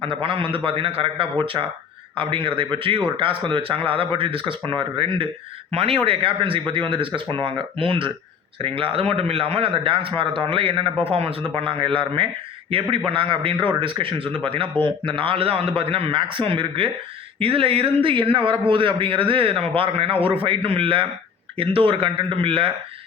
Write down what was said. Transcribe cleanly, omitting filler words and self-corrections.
அந்த பணம் வந்து பார்த்தீங்கன்னா கரெக்டாக போச்சா அப்படிங்கிறதை பற்றி ஒரு டாஸ்க் வந்து வச்சாங்களா, அதை பற்றி டிஸ்கஸ் பண்ணுவார். 2, மணியோடைய கேப்டன்சி பற்றி வந்து டிஸ்கஸ் பண்ணுவாங்க. 3, சரிங்களா? அது மட்டும் இல்லாமல் அந்த டான்ஸ் மேரத்தானில் என்னென்ன பெர்ஃபார்மன்ஸ் வந்து பண்ணாங்க, எல்லாருமே எப்படி பண்ணாங்க அப்படின்ற ஒரு டிஸ்கஷன்ஸ் வந்து பார்த்தீங்கன்னா போகும். இந்த 4 தான் வந்து பார்த்தீங்கன்னா மேக்ஸிமம் இருக்குது. இதில் இருந்து என்ன வரப்போகுது அப்படிங்கிறது நம்ம பார்க்கணும். ஏன்னா ஒரு ஃபைட்டும் இல்லை, எந்த ஒரு கண்டென்ட்டும் இல்லை.